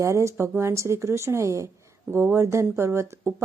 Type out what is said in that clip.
જ્યારે ભગવાન શ્રી કૃષ્ણએ ગોવર્ધન પર્વત.